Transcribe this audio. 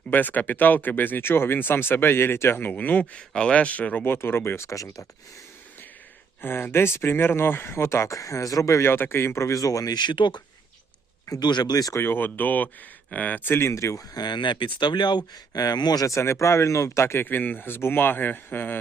Без капіталки, без нічого, він сам себе еле тягнув. Ну, але ж роботу робив, скажімо так. Десь примерно отак. Зробив я отакий імпровізований щиток. Дуже близько його до циліндрів не підставляв. Може, це неправильно, так як він з бумаги.